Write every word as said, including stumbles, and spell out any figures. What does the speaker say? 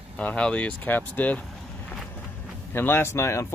On how these caps did. And last night, unfortunately,